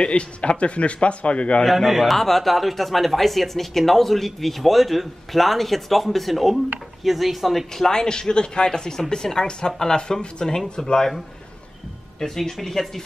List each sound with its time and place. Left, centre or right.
0.0 s a man's voice: left
1.6 s speech: centre
7.7 s speech: centre